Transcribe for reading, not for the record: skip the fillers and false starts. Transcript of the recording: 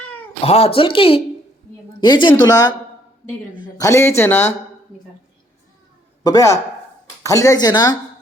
हा, चल की. यायचंय ना तुला? खाली यायचंय ना बब्या? खाली जायचंय ना?